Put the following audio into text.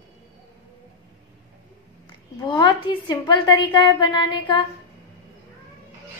बहुत ही सिंपल तरीका है बनाने का।